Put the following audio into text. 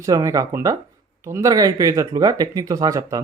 కాకుండా తొందరగా అయిపోయేటట్లుగా టెక్నిక్తో సహా చెప్తాను.